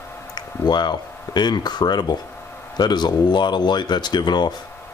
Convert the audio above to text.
Wow, incredible. That is a lot of light that's given off.